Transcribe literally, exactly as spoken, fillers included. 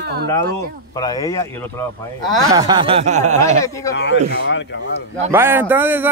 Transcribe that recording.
Un lado para ella y el otro lado para ella. Ah, cabal, cabal. Vaya, entonces.